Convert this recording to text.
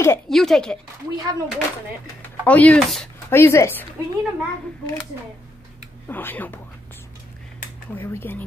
Take it. You take it. We have no bullets in it. I'll use this. We need a mag with bullets in it. Oh, no bullets. Where are we getting?